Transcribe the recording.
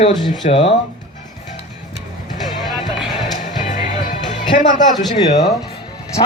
세워주십시오. 캡만 따주시고요.